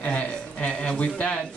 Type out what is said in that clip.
And with that,